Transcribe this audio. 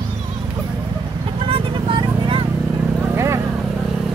Tikman natin yung pares nila. Kaya.